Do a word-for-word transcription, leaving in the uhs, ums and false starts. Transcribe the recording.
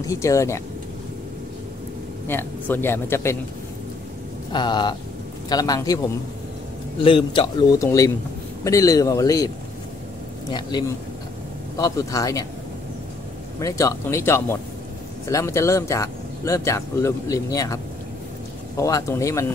ที่เจอเนี่ย เนี่ยส่วนใหญ่มันจะเป็น กระมังที่ผม ลืมเจาะรูตรงริมไม่ได้ลืมมาว่ารีบ เนี่ยริม รอบสุดท้ายเนี่ย ไม่ได้เจาะตรงนี้เจาะหมด เสร็จแล้วมันจะเริ่มจากเริ่มจากริมเนี่ยครับ เพราะว่าตรงนี้มัน